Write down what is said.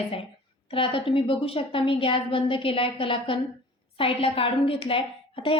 तर आता तुम्ही बघू शकता मी गॅस बंद केला आहे, कलाकंद साईडला काढून घेतला आहे. आता.